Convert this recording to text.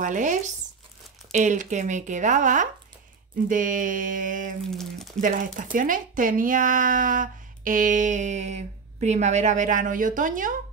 Es el que me quedaba de las estaciones. Tenía primavera, verano y otoño.